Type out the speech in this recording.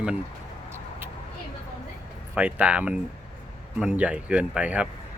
มัน ไฟตามันใหญ่เกินไปครับ